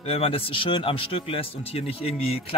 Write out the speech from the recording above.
Wenn man das schön am Stück lässt und hier nicht irgendwie